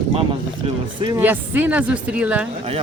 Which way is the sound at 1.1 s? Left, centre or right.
Centre.